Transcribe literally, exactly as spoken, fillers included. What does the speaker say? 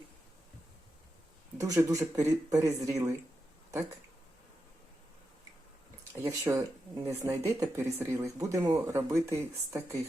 Дуже-дуже перезріли, так? Якщо не знайдете перезрілих, будемо робити з таких.